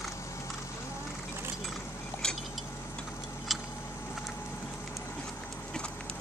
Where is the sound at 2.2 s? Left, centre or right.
Centre.